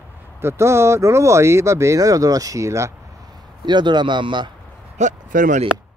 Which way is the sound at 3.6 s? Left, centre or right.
Right.